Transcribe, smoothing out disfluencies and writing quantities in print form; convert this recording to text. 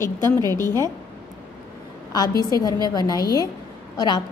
एकदम रेडी है। आप भी इसे घर में बनाइए और आप।